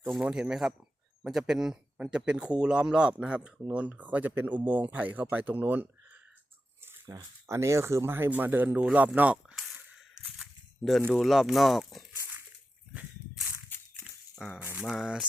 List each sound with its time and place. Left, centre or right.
0.2 s a man's voice: centre; by 5.9 s right
7.1 s speech: right; by 9.6 s centre
11.1 s speech: centre
14.3 s a man's voice: centre